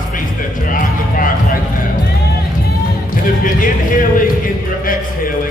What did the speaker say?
Space that you're occupying right now. And if you're inhaling and you're exhaling,